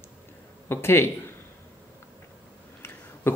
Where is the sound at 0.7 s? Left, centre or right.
Left.